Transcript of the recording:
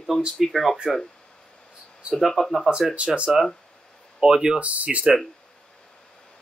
Itong speaker option. So, dapat nakaset siya sa audio system.